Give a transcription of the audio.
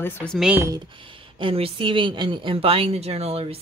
This was made, and receiving and buying the journal or